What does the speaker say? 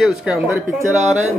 उसके अंदर पिक्चर आ रहे हैं।